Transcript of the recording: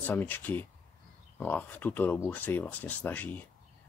Samičky. No a v tuto dobu se ji vlastně snaží.